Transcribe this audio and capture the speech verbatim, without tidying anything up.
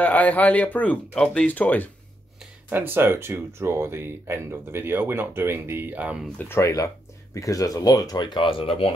I highly approve of these toys. And so to draw the end of the video, we're not doing the, um, the trailer because there's a lot of toy cars that I want.